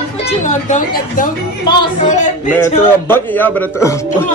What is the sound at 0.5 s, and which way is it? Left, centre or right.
Speech, left.